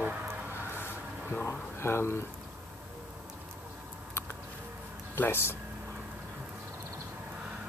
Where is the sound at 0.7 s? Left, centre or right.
Left.